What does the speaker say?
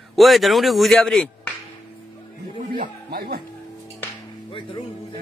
ဝေး ဒရုန်းတိ ကူစရာပတိ။